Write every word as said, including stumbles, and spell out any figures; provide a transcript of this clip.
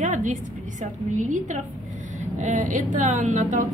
двести пятьдесят миллилитров. Это Natal.